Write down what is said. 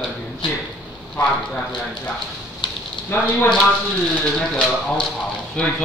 元件发给大家一下。那因为它是那个凹槽，所以说。